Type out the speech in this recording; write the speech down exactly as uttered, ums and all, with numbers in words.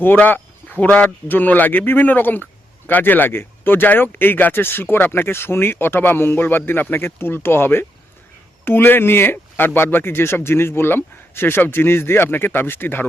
ফোড়া ফোড়ার জন্য লাগে, বিভিন্ন রকম কাজে লাগে। তো যাই হোক, এই গাছের শিকড় আপনাকে শনি অথবা মঙ্গলবার দিন আপনাকে তুলতে হবে। তুলে নিয়ে আর বাদবাকি যেসব জিনিস বললাম সেসব জিনিস দিয়ে আপনাকে তাবিজটি ধারণ।